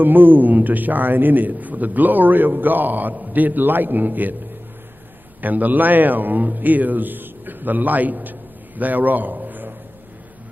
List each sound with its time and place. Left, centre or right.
0.0 s a man's voice: right
5.4 s a man's voice: right